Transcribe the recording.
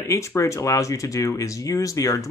H-bridge allows you to do is use the